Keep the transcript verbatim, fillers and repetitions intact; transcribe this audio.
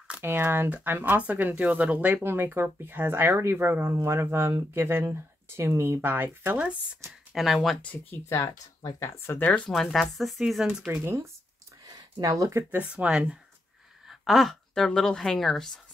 And I'm also gonna do a little label maker because I already wrote on one of them, given to me by Phyllis, and I want to keep that like that. So there's one. That's the season's greetings. Now look at this one. Ah, they're little hangers.